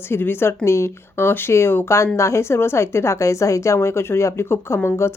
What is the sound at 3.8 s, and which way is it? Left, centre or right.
Speech, left.